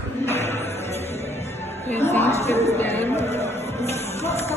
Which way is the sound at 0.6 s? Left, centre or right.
Centre.